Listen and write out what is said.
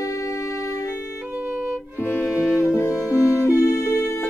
(no speech)